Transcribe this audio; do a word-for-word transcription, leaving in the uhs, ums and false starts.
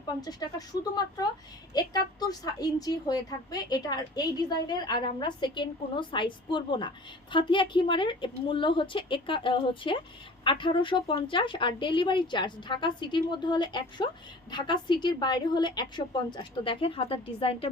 পঞ্চাশ টাকা, শুধুমাত্র একাত্তর ইঞ্চি হয়ে থাকবে এটা। আর এই ডিজাইনের আর আমরা সেকেন্ড কোনো সাইজ করব না। ফাতিহা খিমারের মূল্য হচ্ছে একা হচ্ছে আঠারোশো পঞ্চাশ, আর ডেলিভারি চার্জ ঢাকা সিটির মধ্যে হলে একশো, ঢাকা সিটির বাইরে হলে একশো পঞ্চাশ। তো দেখেন হাতার ডিজাইনটা।